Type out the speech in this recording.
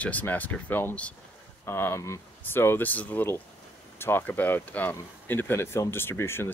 Masker Films. So this is a little talk about independent film distribution.